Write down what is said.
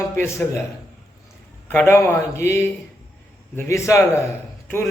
பேசலை. கடன் வாங்கி இந்த விசாவில்.